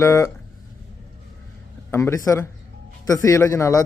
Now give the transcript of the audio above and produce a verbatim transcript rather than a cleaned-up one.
Amritsar, Tehsil Ajnala.